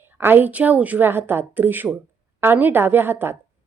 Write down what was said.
आईच्या उजव्या हातात त्रिशूळ आणि डाव्या हातात.